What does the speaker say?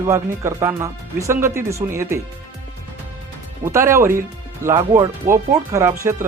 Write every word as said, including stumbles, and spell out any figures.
विभागणी करताना विसंगती दिसून येते. उतार्यावरील लागवड व पोट खराब क्षेत्र.